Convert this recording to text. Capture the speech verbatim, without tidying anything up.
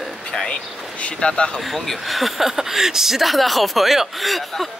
便宜，习大大好朋友。习大大好朋友。